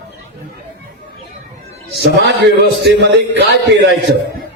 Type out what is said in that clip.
समाज व्यवस्थेमध्ये काय पेरायचं?